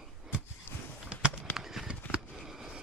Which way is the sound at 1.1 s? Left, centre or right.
Centre.